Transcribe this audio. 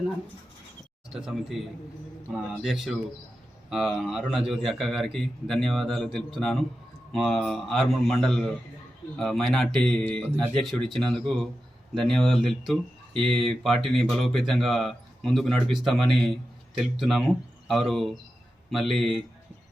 రాష్ట్ర సమితి మన అధ్యక్షుడు అరుణ జ్యోతి అక్క గారికి ధన్యవాదాలు తెలుపుతున్నాను. మా ఆర్మూర్ మండల్ మైనార్టీ అధ్యక్షుడు ఇచ్చినందుకు ధన్యవాదాలు తెలుపుతూ ఈ పార్టీని బలోపేతంగా ముందుకు నడిపిస్తామని తెలుపుతున్నాము. వారు మళ్ళీ.